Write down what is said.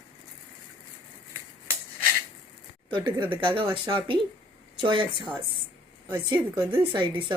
தொட்டுக்கிறதுக்காக wasabi, soya sauce வச்சு இதுக்கு வந்து சைட் டிஷ்ஷாக.